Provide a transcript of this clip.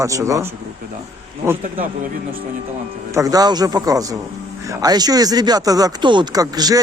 Младше, да? Младшей группе, да. Но уже тогда было видно, что они талантливые. Тогда уже показывал. А еще есть ребята, да, кто вот как Женя.